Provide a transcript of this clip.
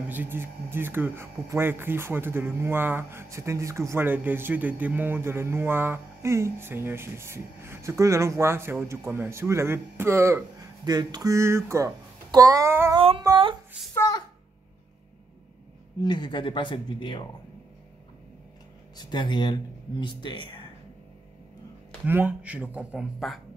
Musique disent que pour pouvoir écrire, il faut être dans le noir. Certains disent que voir les yeux des démons dans le noir. Eh, Seigneur Jésus. Ce que nous allons voir, c'est hors du commun. Si vous avez peur des trucs comme ça, ne regardez pas cette vidéo. C'est un réel mystère. Moi, je ne comprends pas.